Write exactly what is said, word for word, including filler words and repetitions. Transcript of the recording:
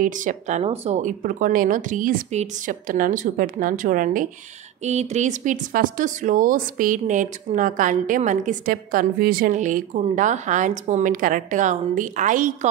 Speeds చెప్తాను. So ఇప్పుడు కూడా నేను త్రీ స్పీడ్స్ చెప్తున్నాను, చూపెడుతున్నాను చూడండి. ఈ three speeds first slow speed నేర్చుకున్నాక అంటే మనకి స్టెప్ కన్ఫ్యూజన్ లేకుండా హ్యాండ్స్ మూమెంట్ కరెక్ట్గా ఉండి ఐ.